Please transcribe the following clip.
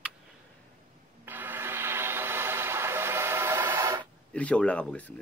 이렇게 올라가 보겠습니다.